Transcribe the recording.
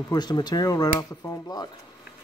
Push the material right off the foam block.